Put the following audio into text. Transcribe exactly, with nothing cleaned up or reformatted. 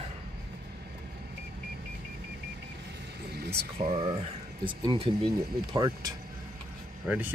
And this car is inconveniently parked right here.